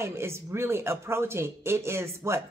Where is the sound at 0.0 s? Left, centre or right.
Right.